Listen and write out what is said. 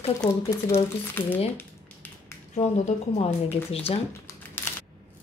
Kakaolu petibör bisküviyi rondoda kum haline getireceğim.